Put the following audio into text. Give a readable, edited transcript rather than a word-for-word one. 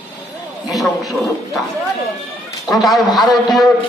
নৃশংস হত্যা। কোথায় ভারতীয়?